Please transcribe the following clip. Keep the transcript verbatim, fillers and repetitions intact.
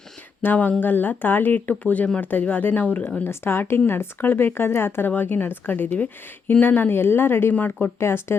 ನಾವು ಹಂಗಲ್ಲ, ತಾಳಿ ಇಟ್ಟು ಪೂಜೆ ಮಾಡ್ತಾಯಿದ್ವಿ. ಅದೇ ನಾವು ಸ್ಟಾರ್ಟಿಂಗ್ ನಡ್ಸ್ಕೊಳ್ಬೇಕಾದ್ರೆ ಆ ಥರವಾಗಿ ನಡ್ಸ್ಕೊಂಡಿದ್ದೀವಿ. ಇನ್ನು ನಾನು ಎಲ್ಲ ರೆಡಿ ಮಾಡಿಕೊಟ್ಟೆ ಅಷ್ಟೇ.